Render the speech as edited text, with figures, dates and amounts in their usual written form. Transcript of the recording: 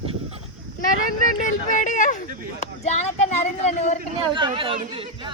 నరేంద్ర వెళ్ళిపోయాడుగా. జానక నరేంద్ర ఊరికనే అవుట్ అవుతాడు.